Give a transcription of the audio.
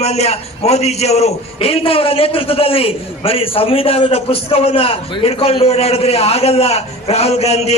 ಮಾನ್ಯ ಮೋದಿಜಿ ಅವರು. ಇಂಥವರ ನೇತೃತ್ವದಲ್ಲಿ ಬರೀ ಸಂವಿಧಾನದ ಪುಸ್ತಕವನ್ನ ಹಿಡ್ಕೊಂಡು ಓಡಾಡಿದ್ರೆ ಆಗಲ್ಲ ರಾಹುಲ್ ಗಾಂಧಿ.